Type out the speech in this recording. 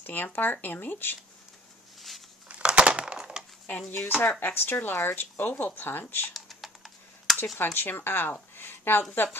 Stamp our image and use our extra large oval punch to punch him out. Now the